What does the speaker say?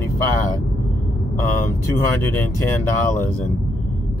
$210, and